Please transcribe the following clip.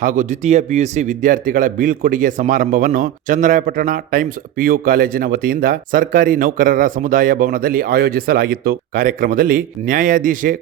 ಹಾಗೂ ದ್ವಿತೀಯ ಪಿಯುಸಿ ವಿದ್ಯಾರ್ಥಿಗಳ ಬೀಳ್ಕೊಡುಗೆ ಸಮಾರಂಭವನ್ನು ಚನ್ನರಾಯಪಟ್ಟಣ ಟೈಮ್ಸ್ ಪಿಯು ಕಾಲೇಜಿನ ವತಿಯಿಂದ ಸರ್ಕಾರಿ ನೌಕರರ ಸಮುದಾಯ ಭವನದಲ್ಲಿ ಆಯೋಜಿಸಲಾಗಿತ್ತು. ಕಾರ್ಯಕ್ರಮದಲ್ಲಿ ನ್ಯಾಯಾಧೀಶೆ.